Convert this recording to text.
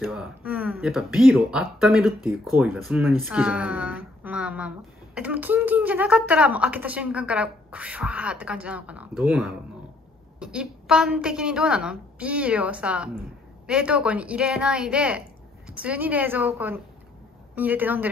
は、やっぱビールを温めるっていう行為がそんなに好きじゃないのよね。まあまあまあ。でもキンキンじゃなかったら、もう開けた瞬間からクシュワーって感じなのかな。どうなのな。一般的にどうなの？ビールをさ、冷凍庫に入れないで普通に冷蔵庫に入れて飲んでる。